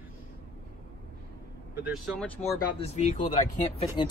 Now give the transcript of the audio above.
But there's so much more about this vehicle that I can't fit into.